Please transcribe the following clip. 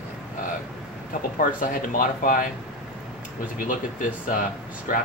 A couple parts I had to modify was, if you look at this strap.